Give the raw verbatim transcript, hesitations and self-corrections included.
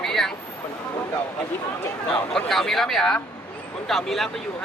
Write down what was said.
มียัง คนเก่า คนเก่ามีแล้วไหมเหรอ คนเก่ามีแล้วก็อยู่